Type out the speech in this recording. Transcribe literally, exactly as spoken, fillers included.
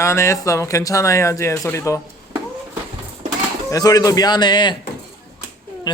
미안해 했어. 괜찮아 해야지, 예솔이도. 예솔이도 미안해.